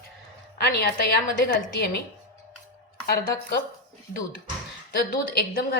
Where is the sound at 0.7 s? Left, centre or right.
Left.